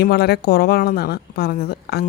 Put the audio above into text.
വളരെ കുറവാണെന്നാണ് പറഞ്ഞത്.